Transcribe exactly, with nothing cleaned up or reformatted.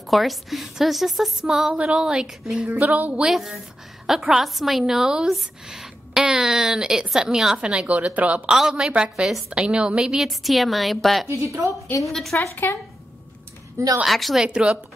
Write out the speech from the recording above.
Course. So it's just a small little like little whiff across my nose, and it set me off, and I go to throw up all of my breakfast. I know maybe it's T M I, but Did you throw up in the trash can? No, actually I threw up.